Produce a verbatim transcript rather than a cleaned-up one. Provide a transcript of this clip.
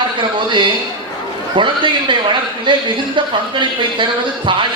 பார்க்கிற போது குழந்தைகளுடைய வளர்ப்பிலே மிகுந்த பங்களிப்பை தருவது தாய்.